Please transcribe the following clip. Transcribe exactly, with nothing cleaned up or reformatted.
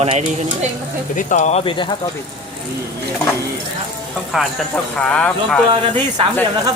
ไหนดีกันนี้ ทีนี้ต่อออบิทนะครับออบิท ต้องผ่านจันทขา รวมตัวกันที่สามเหลี่ยมนะครับ